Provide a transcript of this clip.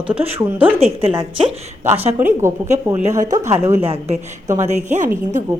কতটা সুন্দর দেখতে লাগছে। তো আশা করি গপুকে পরলে হয়তো ভালোই লাগবে তোমাদেরকে। আমি কিন্তু।